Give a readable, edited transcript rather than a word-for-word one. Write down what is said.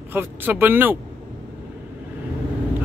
خفت تصب النو.